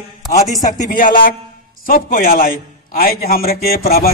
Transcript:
आदि शक्ति भी अलग, सब कोई आलाई आए कि हमरे के।